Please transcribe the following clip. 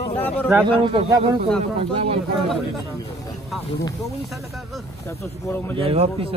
صبر وکړه، صبر وکړه.